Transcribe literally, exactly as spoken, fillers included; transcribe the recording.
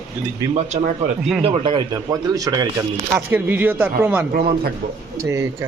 যদি ডিম বাচ্চা না করে, তিন ডবল টাকা রিটার্ন, পঁয়তাল্লিশশো টাকা রিটার্ন নিবে। আজকের ভিডিও তার প্রমাণ। প্রমাণ থাকবো। ঠিক।